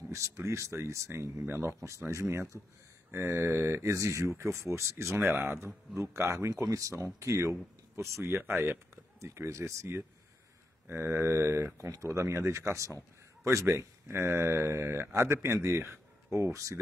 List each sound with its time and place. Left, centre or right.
0.1 s a man's voice: right
6.5 s a man's voice: right
9.2 s a man's voice: right